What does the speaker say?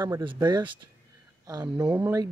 Environment is best. Normally.